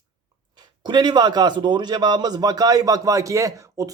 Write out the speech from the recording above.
Kuleli vakası doğru cevabımız. Vakayı Vakvakiye.